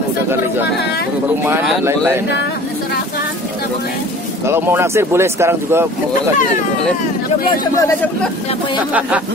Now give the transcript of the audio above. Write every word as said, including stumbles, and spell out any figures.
Udah kali perumahan dan lain-lain. Serahkan, kita boleh. Kalau mau naksir boleh sekarang juga membuka diri. Boleh. Siapa yang mau, siapa yang mau.